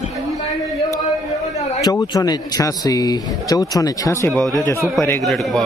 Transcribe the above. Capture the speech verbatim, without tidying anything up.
ચૌદસો ને છ્યાસી, ચૌદસો ને છ્યાસી ભાવ થયો છે. સુપર એ ગ્રેડ ભાવ.